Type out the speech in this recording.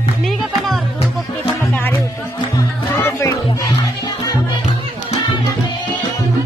މީގެ ފެންނަ ވަރަށް ދުރުކޮށް ކިތަންމެ ކައިރި ހުއްޓަސް. ދުރުކޮށް ފެނިއްޔާ.